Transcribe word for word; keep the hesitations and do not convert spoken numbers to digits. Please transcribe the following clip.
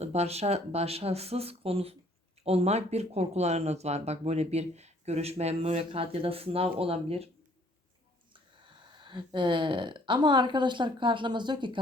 Başa, başarısız konu olmak bir korkularınız var. Bak böyle bir görüşme, mülakat ya da sınav olabilir. Ee, ama arkadaşlar kartlarımız diyor ki.